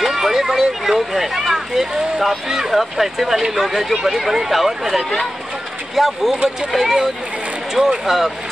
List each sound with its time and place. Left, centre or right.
0.0 s a sound: centre
2.4 s speech: centre
6.3 s speech: right
6.7 s speech: centre